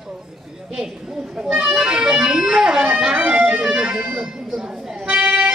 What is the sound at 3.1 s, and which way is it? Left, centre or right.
Music, right.